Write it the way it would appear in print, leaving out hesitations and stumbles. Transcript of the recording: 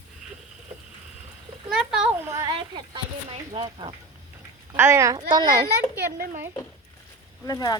แม่เปาของมา iPad ไปได้ไหม ได้ครับ อะไรนะตอนไหน เล่นเกมได้ไหม เล่นเวลา